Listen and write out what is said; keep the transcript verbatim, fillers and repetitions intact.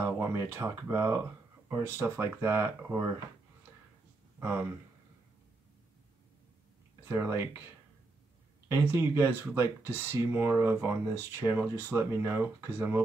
uh, want me to talk about or stuff like that, or um, if they're like anything you guys would like to see more of on this channel, just let me know, because I'm